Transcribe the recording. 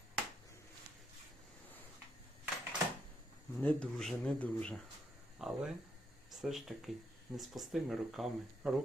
Не дуже, не дуже. Але все ж таки не з пустими руками.